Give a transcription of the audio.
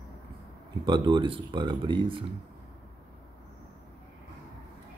Limpadores do para-brisa.